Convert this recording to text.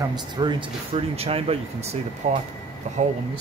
Comes through into the fruiting chamber. You can see the pipe, the hole on this.